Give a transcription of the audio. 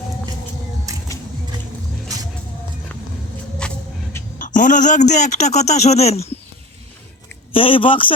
মনোযোগ দিয়ে একটা কথা শোনেন, এই বক্সের।